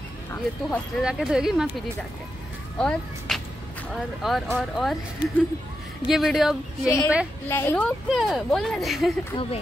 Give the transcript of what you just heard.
ये तू हॉस्टल जाके धोएगी, मैं पीजी जाके। और ये वीडियो अब यहीं पे रुक, बोलने दे।